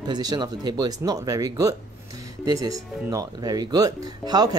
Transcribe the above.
Position of the table is not very good. This is not very good. How can